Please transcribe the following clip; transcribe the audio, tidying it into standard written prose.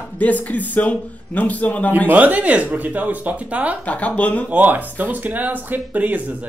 Descrição, não precisa mandar mais. E mandem mesmo, porque o estoque tá acabando. Ó, estamos que nem as represas.